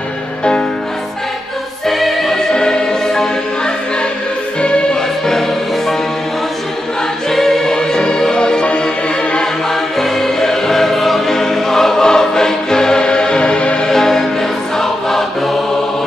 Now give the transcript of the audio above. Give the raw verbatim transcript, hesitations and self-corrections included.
Mais perto sim, mais perto sim, mais perto sim, mais perto sim, ó junto a ti, ó junto a ti, eleva-me, eleva-me ao alvo em que meu Salvador.